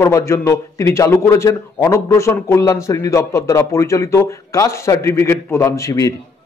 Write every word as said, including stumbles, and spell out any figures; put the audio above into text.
করবার জন্য তিনি চালু করেছেন অনগ্রসর কল্যাণ শ্রেণী দপ্তর দ্বারা পরিচালিত কাস্ট সার্টিফিকেট প্রদান শিবির।